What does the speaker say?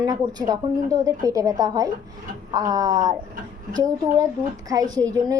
রান্না করছে, তখন কিন্তু ওদের পেটে ব্যথা হয়। আর যেহেতু ওরা দুধ খায় সেই জন্য।